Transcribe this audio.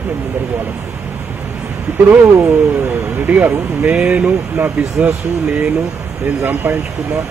మేము ముందరకు పోవాలనుకుంటున్నాం. ఇప్పుడు రెడ్డి గారు, నేను నా బిజినెస్, నేను సంపాదించుకున్న.